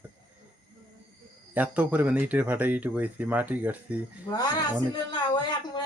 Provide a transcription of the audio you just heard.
এত পরিমাণে ইটের ভাটায় ইট বইছি, মাটি কাটছি। ঘর আসছিল না ওই এক।